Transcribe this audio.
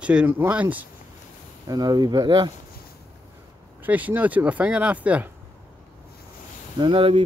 Two ones. Another wee bit there. Christ, you know, I took my finger off there. And another wee